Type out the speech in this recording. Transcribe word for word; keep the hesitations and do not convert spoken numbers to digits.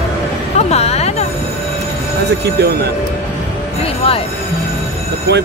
Come on. Why does it keep doing that? Doing what? The point.